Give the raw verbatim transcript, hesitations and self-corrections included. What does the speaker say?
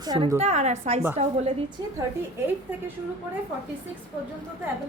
সুন্দর। আর আর সাইজটাও বলে দিচ্ছি, থার্টি এইট থেকে শুরু করে ফর্টি সিক্স পর্যন্ত তো।